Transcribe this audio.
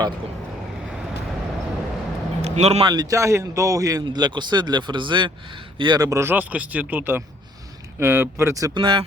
Нормальні тяги довгі для коси, для фрези. Є ребро жорсткості тут, прицепне.